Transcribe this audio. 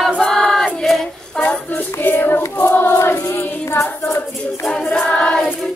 Пастушки у полі на сопілках грають.